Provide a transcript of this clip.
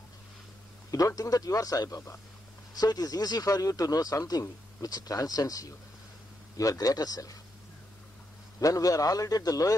You don't think that you are Sai Baba. So it is easy for you to know something which transcends you, your greater self. When we are already at the lowest